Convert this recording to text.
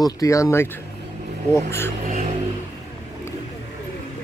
Both day and night walks.